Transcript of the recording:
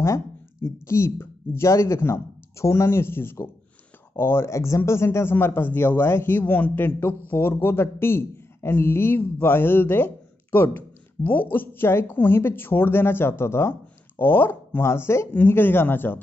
है कीप, जारी रखना, छोड़ना नहीं उस चीज़ को। और एग्जाम्पल सेंटेंस हमारे पास दिया हुआ है, he wanted to forgo the tea and leave while they could. वो उस चाय को वहीं पे छोड़ देना चाहता था और वहाँ से निकल जाना चाहता।